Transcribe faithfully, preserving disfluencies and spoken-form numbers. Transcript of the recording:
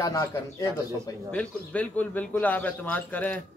ना करन, ये दसो भाई। बिल्कुल बिल्कुल बिल्कुल, आप एतमाद करें।